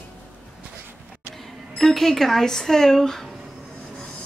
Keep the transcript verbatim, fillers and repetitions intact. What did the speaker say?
Okay guys, so